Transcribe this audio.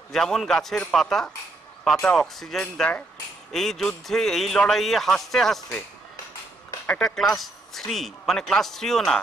যেমন গাছের পাতা পাতা অক্সিজেন দেয়, এই যুদ্ধে এই লড়াইয়ে হাসতে হাসতে একটা ক্লাস 3, মানে ক্লাস 3ও না,